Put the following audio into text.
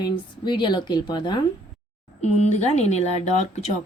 Friends, వీడియోలోకి వెళ్ళిపోదాం. ముందుగా నేను ఇలా డార్క్.